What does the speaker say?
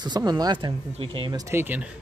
So someone last time since we came has taken.